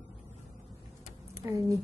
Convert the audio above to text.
你。